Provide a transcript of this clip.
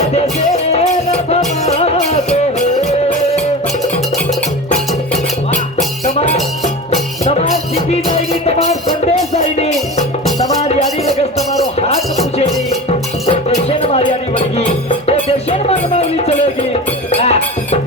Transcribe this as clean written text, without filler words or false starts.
देशेन भमातो रे। तमार चिठ्ठी जायनी, तमार संदेश जायनी, तमार याडी लगस तमारो हात पूछेनी। ओ देशेन मार याडी वडगी, ओ देशेन मार माऊली चलेगी। हा।